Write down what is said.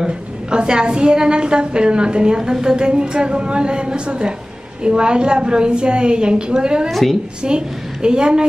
O sea, sí eran altas, pero no tenían tanta técnica como la de nosotras. Igual la provincia de Llanquihue creo que era. ¿Sí? Sí, ellas no.